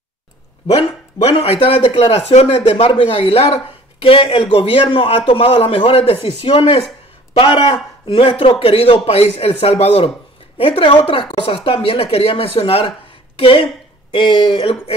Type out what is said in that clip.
Bueno, ahí están las declaraciones de Marvin Aguilar, que el gobierno ha tomado las mejores decisiones para nuestro querido país, El Salvador. Entre otras cosas, también les quería mencionar que el